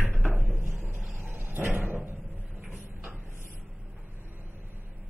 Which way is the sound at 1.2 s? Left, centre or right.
Right.